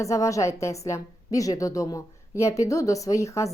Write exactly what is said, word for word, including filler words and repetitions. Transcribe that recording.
Заважай теслям, біжи додому. Я піду до своїх.